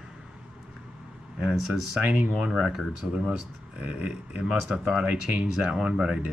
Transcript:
And it says signing one record, so it must have thought I changed that one, but I did.